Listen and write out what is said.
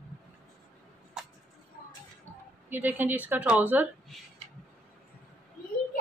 ये देखें जी इसका ट्राउज़र।